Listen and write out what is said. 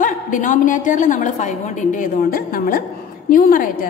അപ്പോൾ ഡിനോമിനേറ്ററിൽ നമ്മൾ 5 കൊണ്ട് ഇൻറ്റു ചെയ്തുകൊണ്ട് നമ്മൾ ന്യൂമറേറ്ററിൽ